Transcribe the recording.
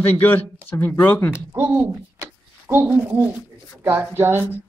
Something good, something broken. Go, go, go, go, go, Giant.